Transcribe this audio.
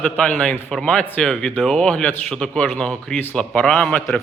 Детальна інформація, відеоогляд щодо кожного крісла, параметри.